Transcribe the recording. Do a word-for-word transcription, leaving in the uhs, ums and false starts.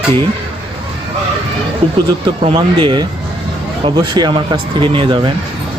উপযুক্ত প্রমাণ দিয়ে অবশ্যই আমার কাছ থেকে নিয়ে যাবেন।